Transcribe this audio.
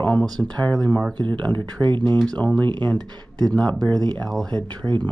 Almost entirely marketed under trade names only and did not bear the Owlhead trademark.